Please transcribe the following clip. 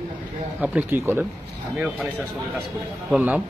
আপনি কি করেন? আমিও ফার্নিচার শপে কাজ করি। আপনার নাম?